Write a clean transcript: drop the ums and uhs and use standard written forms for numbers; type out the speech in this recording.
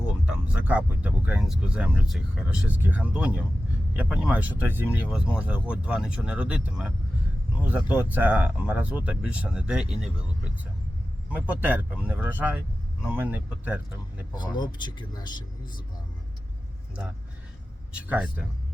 Там закапуйте в українську землю цих рашистських гандонів. Я розумію, що той землі, можливо, год-два нічого не родитиме. Ну, зато ця мразота більше ніде і не вилупиться. Ми потерпимо неврожай, але ми не потерпимо неповагу. Хлопчики наші, ми з вами. Да. Чекайте.